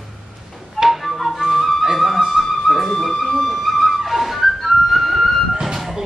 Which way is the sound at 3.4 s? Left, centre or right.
Centre.